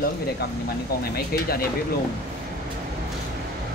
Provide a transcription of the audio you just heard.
Lớn như đây cần nhưng mà con này mấy ký cho anh em biết luôn.